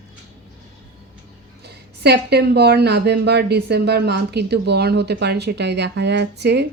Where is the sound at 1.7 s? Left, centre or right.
Right.